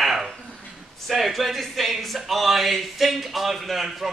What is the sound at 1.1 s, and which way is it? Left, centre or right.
Speech, centre.